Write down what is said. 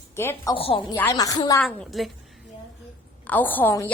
เกตเอาของย้ายมาข้างล่างหมดเลย เดี๋ยวคิด เอาของ